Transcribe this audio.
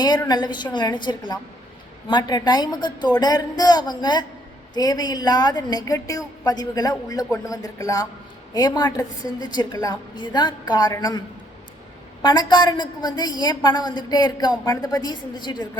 நேரம் நல்ல விஷயங்களை நினச்சிருக்கலாம். மற்ற டைமுக்கு தொடர்ந்து அவங்க தேவையில்லாத நெகட்டிவ் பதிவுகளை உள்ளே கொண்டு வந்திருக்கலாம், ஏமாற்றத்தை சிந்திச்சிருக்கலாம். இதுதான் காரணம். பணக்காரனுக்கு வந்து ஏன் பணம் வந்துக்கிட்டே இருக்கு, அவன் பணத்தை பற்றியே சிந்திச்சுட்டு இருக்கான்.